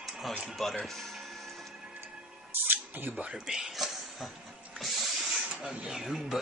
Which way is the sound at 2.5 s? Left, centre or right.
Right.